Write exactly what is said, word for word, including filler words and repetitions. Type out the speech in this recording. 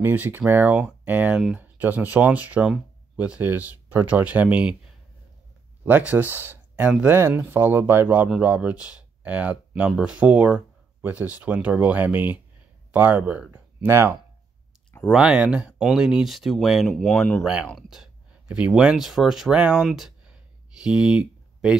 Musi Camaro and Justin Swanstrom with his ProCharge Hemi Lexus, and then followed by Robin Roberts at number four with his twin turbo Hemi Firebird. Now, Ryan only needs to win one round. If he wins first round, he